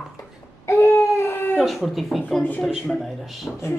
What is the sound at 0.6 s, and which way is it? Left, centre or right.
Baby cry, left.